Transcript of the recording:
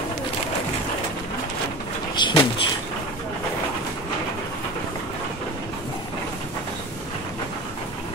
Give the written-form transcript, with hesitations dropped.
Change.